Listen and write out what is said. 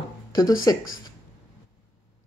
to the sixth.